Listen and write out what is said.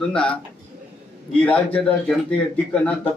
ಈ ರಾಜ್ಯದ ಜನತೆಯ ದಿಕ್ಕನ್ನ.